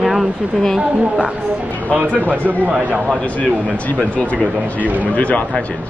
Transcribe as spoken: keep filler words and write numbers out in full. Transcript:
然后我们去这间 U Box。呃，这款式部分来讲的话，就是我们基本做这个东西，我们就叫它探险。